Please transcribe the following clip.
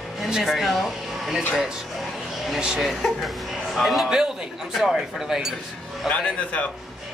In this hoe. In this bitch. In this shit. In the building. I'm sorry for the ladies. Okay? Not in this hoe.